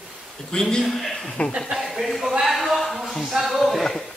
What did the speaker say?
E quindi? Per il governo non si sa dove.